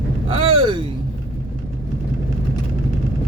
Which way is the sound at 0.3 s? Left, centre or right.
Right.